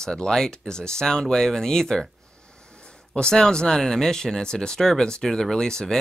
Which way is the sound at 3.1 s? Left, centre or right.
Left.